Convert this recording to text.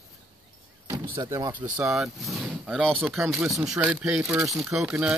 Set them off to the side. It also comes with some shredded paper, some coconut,